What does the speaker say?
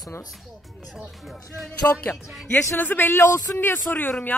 Çok yok. Çok ya. Yaşınızı belli olsun diye soruyorum ya.